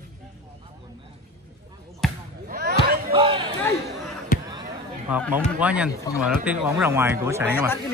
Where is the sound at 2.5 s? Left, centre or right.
Right.